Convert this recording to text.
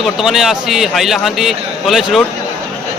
বর্তমানে আছি Hailakandi college road.